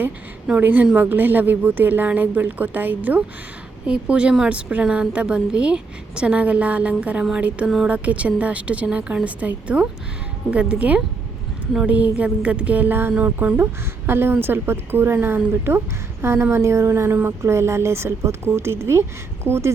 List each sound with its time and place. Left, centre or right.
0.5 s speech: right
3.8 s a woman's voice: right
13.1 s speech: right
14.1 s a woman's voice: right